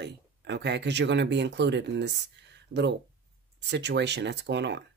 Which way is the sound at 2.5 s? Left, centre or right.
Right.